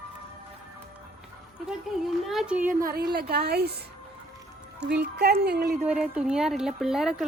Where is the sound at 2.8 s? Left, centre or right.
Right.